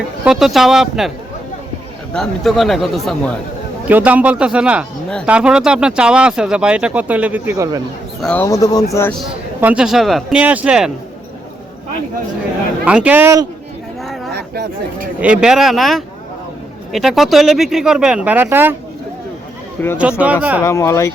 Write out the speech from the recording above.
কত চাওয়া আপনার? দাম তো কেন কত সামোয়ার। কেউ দাম বলতেছে না? না। তারপরে তো আপনার চাওয়া আছে যে ভাই এটা কত হলে বিক্রি করবেন? চাওয়া মতো 50। 50,000 নিয়ে আসলেন আঙ্কেল। এই বেড়া না, এটা কত হলে বিক্রি করবেন বেড়াটা? প্রিয় দর্শক, আসসালামু আলাইকুম।